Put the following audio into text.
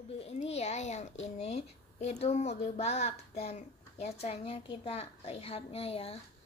Mobil ini ya, yang ini itu mobil balap dan biasanya kita lihatnya ya.